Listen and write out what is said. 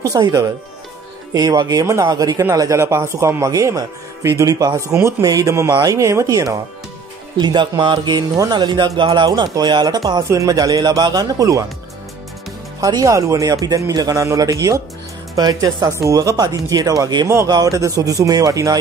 සහිතව. ඒ වගේම නාගරික නල ජල පහසුකම් වගේම විදුලි පහසුකමුත් මේ ඉඩම මායිමේම තියෙනවා. ලිඳක් මාර්ගයෙන් හෝ නල ලිඳක් ගහලා වුණත් ඔයාලට පහසුවෙන්ම ජලය ලබා ගන්න පුළුවන්. හරි යාළුවනේ, අපි දැන් මිල ගණන් වලට ගියොත් පර්චස් 80ක පදිංචියට වගේම වගාවටද සුදුසු මේ වටිනා.